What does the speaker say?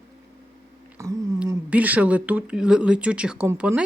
Більше летючих компонентів.